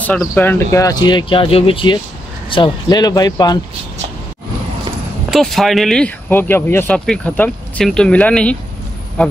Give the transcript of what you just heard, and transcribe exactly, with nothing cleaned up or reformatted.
Shirt pant क्या चाहिए, क्या जो भी चाहिए सब ले लो भाई पान। तो फाइनली हो गया भैया शॉपिंग ख़त्म, सिम तो मिला नहीं। अब।